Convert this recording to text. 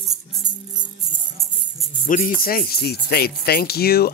What do you say? She say, thank you.